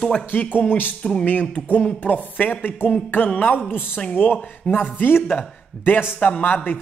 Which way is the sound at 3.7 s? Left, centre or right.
Left.